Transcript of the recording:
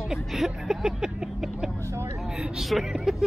Short.